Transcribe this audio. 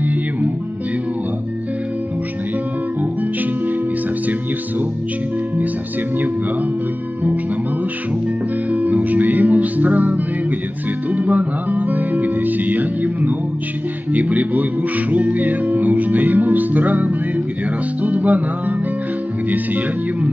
Ему дела. Нужно ему очень, и совсем не в Сочи, и совсем не в Гавры, нужно малышу, нужно ему в страны, где цветут бананы, где сияньем ночи и прибой бушует. Нужно ему в страны, где растут бананы, где сияньем.